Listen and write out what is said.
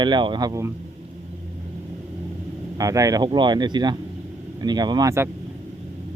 แล้วนะครับผม ไร่ละ600 FC นะ อันนี้ก็ประมาณสัก